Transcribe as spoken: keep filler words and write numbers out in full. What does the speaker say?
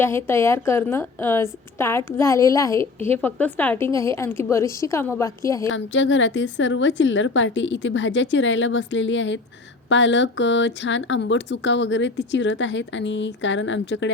आहे तयार करणं स्टार्ट झालेलं आहे. हे फक्त स्टार्टिंग आहे, आणखी बरीचशी कामं बाकी आहे. आमच्या घरातील सर्व चिल्लर पार्टी इथे भाज्या चिरायला बसलेली आहेत. पालक, छान आंबट चुका वगैरे ती चिरत आहेत आणि कारण आमच्याकडे.